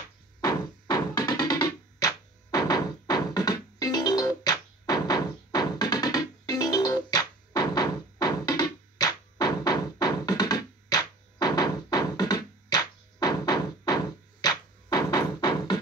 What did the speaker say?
(no speech)